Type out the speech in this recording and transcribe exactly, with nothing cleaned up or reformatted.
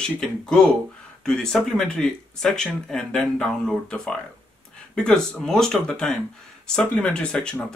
She can go to the supplementary section and then download the file. Because most of the time, supplementary section of the